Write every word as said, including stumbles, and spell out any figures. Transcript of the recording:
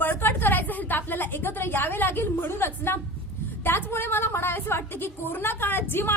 बळकट करायचं असेल तर आपल्याला एकत्र यावे लागेल. म्हणूनच ना, त्याचमुळे मला म्हणावेसे वाटते की कोरोना काळात जी.